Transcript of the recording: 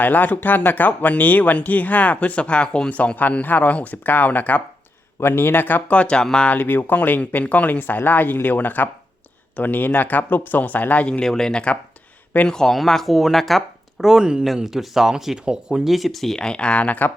ายล่าทุกท่านนะครับ วันนี้วันที่ 5 พฤษภาคม 2569 นะครับ วันนี้นะครับก็จะมารีวิวกล้องเล็งเป็นกล้องเล็งสายล่ายิงเร็วนะครับ ตัวนี้นะครับรูปทรงสายล่ายิงเร็วเลยนะครับ เป็นของมาคูนะครับ รุ่น 1.2-6x24 IR นะครับ